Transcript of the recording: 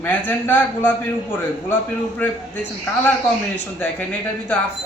Magenta গোলাপির উপরে দেখছেন colour combination দেখেন, এটার ভিতরে।